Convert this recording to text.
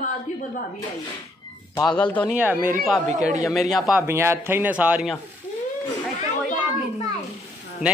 पागल तो नहीं है? मेरी भाभी केड़ी है? मेरियां भाभियां इत्थे ही ने सारियां। कोई भाभी नहीं।